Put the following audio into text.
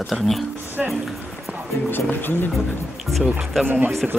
Teaternya. So kita mau masuk.